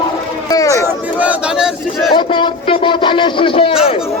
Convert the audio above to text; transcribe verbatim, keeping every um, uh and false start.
ধানের শীষে। ভোট দেব ধানের শীষে।